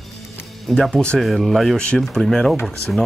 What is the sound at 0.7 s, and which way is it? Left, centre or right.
Speech, centre.